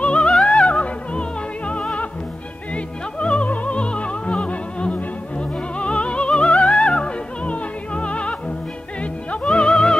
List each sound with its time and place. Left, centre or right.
0.0 s music: centre